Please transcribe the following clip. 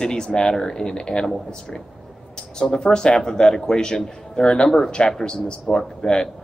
Cities matter in animal history. So the first half of that equation, there are a number of chapters in this book that